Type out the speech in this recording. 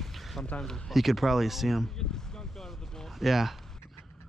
Sometimes you could probably see them. Get the skunk out of the bowl. Yeah.